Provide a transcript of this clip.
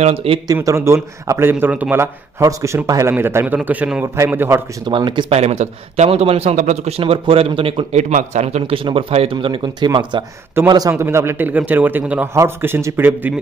1 ते मित्रांनो 2 आपल्या मित्रांनो तुम्हाला हॉट्स क्वेश्चन पाहायला मिळतात आणि मित्रांनो क्वेश्चन नंबर 5 मध्ये हॉट क्वेश्चन तुम्हाला नक्कीच पाहायला मिळतात. त्यामुळे तुम्हाला मी सांगतो, आपला जो क्वेश्चन नंबर 4 आहे मित्रांनो एकूण 8 मार्कचा आणि मित्रांनो क्वेश्चन नंबर 5 आहे मित्रांनो एकूण 3 मार्कचा. तुम्हाला सांगतो मी आपल्या टेलिग्राम चॅनलवरती मित्रांनो हॉट क्वेश्चनची PDF.